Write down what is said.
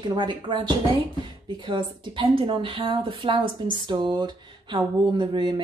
You're going to add it gradually because depending on how the flour's been stored, how warm the room